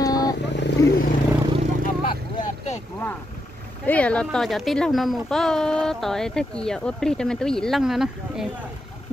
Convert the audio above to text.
Bây giờ là tao cho tin lâu nó mua bao tao thế kia ô pli cho mình tôi gì lăng nó.